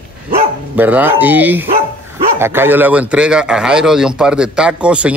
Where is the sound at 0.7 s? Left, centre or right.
Centre.